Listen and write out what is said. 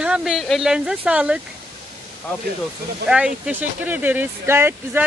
Cihan Bey, ellerinize sağlık. Afiyet olsun. Ay, teşekkür ederiz. Gayet güzel.